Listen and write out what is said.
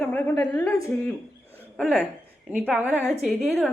നമ്മളെ കൊണ്ടെല്ലാം ചെയ്യും അല്ലേ? ഇനിയിപ്പോൾ അങ്ങനെ അങ്ങനെ ചെയ്ത് ചെയ്ത്.